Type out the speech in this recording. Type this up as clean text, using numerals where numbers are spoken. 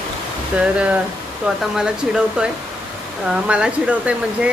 तर तो आता मला चिडवतोय, मला चिडवतोय म्हणजे.